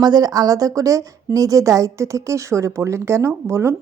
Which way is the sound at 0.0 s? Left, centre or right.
Right.